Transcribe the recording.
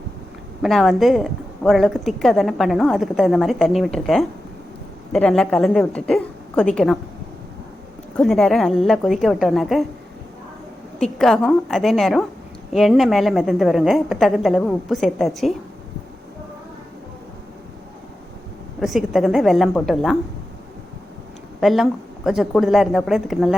இப்போ நான் வந்து ஓரளவுக்கு திக்காக தானே பண்ணணும், அதுக்கு தகுந்த மாதிரி தண்ணி விட்டுருக்கேன். இதை நல்லா கலந்து விட்டுட்டு கொதிக்கணும். கொஞ்ச நேரம் நல்லா கொதிக்க விட்டோம்னாக்க திக்காகும். அதே நேரம் எண்ணெய் மேலே மிதந்து வருங்க. இப்போ தகுந்த அளவு உப்பு சேர்த்தாச்சு. ருசிக்கு தகுந்த வெல்லம் போட்டுடலாம். வெல்லம் கொஞ்சம் கூடுதலாக இருந்தால் கூட இதுக்கு நல்லா.